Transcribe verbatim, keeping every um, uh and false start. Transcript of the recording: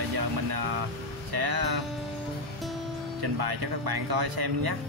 Bây giờ mình sẽ trình bày cho các bạn coi xem nhé.